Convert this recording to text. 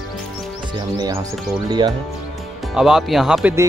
इसे हमने यहाँ से तोड़ लिया है। अब आप यहाँ पे देख